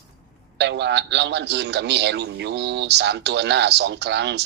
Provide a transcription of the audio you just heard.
แต่ว่ารางวัลอื่นก็มีให้ลุ้นอยู่ สามตัวหน้าสองครั้ง